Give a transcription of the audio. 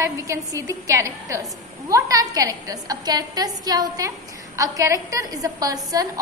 We can see the characters. What are characters? अब characters क्या होते हैं? A character is a person.